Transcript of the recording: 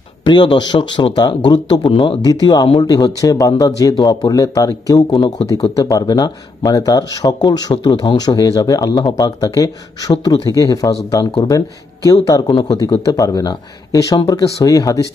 প্রিয় দর্শক শ্রোতা, গুরুত্বপূর্ণ দ্বিতীয় আমলটি হচ্ছে বান্দা যে দোয়া পড়লে তার কেউ কোনো ক্ষতি করতে পারবে না, মানে তার সকল শত্রু ধ্বংস হয়ে যাবে। আল্লাহ পাক তাকে শত্রু থেকে হেফাজত দান করবেন, কেউ তার কোনো ক্ষতি করতে পারবে না। এ সম্পর্কে সহিহ হাদিস।